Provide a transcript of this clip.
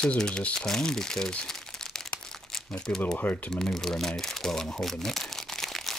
Scissors this time because it might be a little hard to maneuver a knife while I'm holding it.